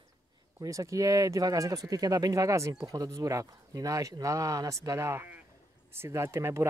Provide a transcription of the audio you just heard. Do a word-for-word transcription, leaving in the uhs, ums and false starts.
Com isso aqui é devagarzinho, que a pessoa tem que andar bem devagarzinho por conta dos buracos. E na, na, na cidade, a cidade tem mais buraco.